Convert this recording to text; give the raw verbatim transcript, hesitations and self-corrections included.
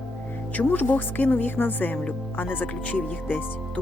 Чому ж Бог скинув їх на землю, а не заключив їх десь?